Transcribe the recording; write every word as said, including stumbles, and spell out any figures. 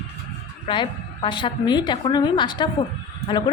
প্রায় পাঁচ সাত মিনিট এখন আমি মাছটা ভালো করে।